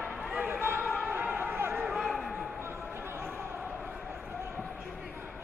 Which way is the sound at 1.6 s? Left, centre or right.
Right.